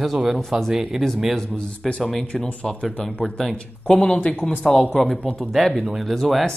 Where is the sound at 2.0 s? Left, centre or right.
Centre.